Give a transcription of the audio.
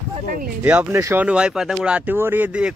ये अपने सोनू भाई पतंग उड़ाते हुए और ये।